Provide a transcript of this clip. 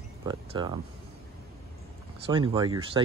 But so anyway, your